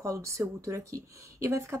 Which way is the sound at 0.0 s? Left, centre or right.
Right.